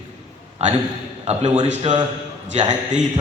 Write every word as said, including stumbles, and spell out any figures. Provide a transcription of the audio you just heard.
आणि आपले वरिष्ठ जे आहेत ते इथं.